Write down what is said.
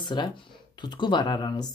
Sıra tutku var aranızda.